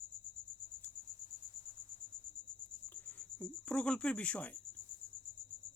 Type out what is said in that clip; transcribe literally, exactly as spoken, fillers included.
প্রকল্পের বিষয়।